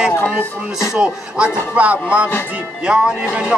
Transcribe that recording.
Coming from the soul, I deprive Mobb Deep. Y'all don't even know.